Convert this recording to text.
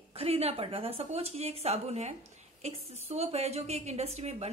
खरीदना पड़ रहा था। सपोज कीजिए एक साबुन है, एक सोप है जो कि एक इंडस्ट्री में बन